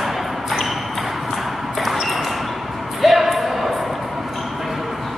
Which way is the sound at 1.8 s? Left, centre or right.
Centre.